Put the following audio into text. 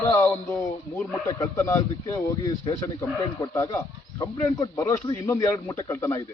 ಒಂದು 3 ಮೂಟೆ ಕಳ್ತನ ಆಗೋದಕ್ಕೆ ಹೋಗಿ ಸ್ಟೇಷನ್ಗೆ ಕಂಪ್ಲೇಂಟ್ ಕೊಟ್ಟಾಗ, ಕಂಪ್ಲೇಂಟ್ ಕೊಟ್ಟು ಬರೋಷ್ಟರಲ್ಲಿ ಇನ್ನೊಂದು 2 ಮೂಟೆ ಕಳ್ತನ ಇದೆ.